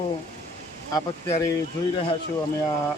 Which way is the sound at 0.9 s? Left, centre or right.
Centre.